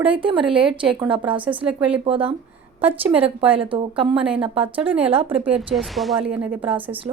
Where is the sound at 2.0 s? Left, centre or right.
Right.